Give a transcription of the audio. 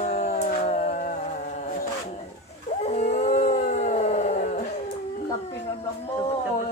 Kape na mo.